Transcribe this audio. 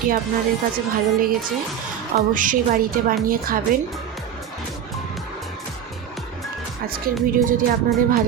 আপনাদের কাছে ভালো লেগেছে, অবশ্যই বাড়িতে বানিয়ে খাবেন। আজকের ভিডিও যদি আপনাদের ভালো